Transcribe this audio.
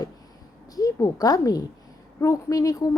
কি বোকা মেয়ে! রুক্মিণী।